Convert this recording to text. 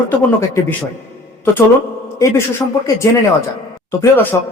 গুরুত্বপূর্ণ একটি বিষয়। তো চলুন এই বিষয় সম্পর্কে জেনে নেওয়া যাক। তো প্রিয় দর্শক,